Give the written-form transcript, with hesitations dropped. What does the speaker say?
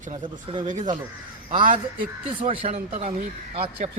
शिक्षणाच्या दृष्टीने वेगळे झालो. आज 31 वर्षानंतर आम्ही आजच्या.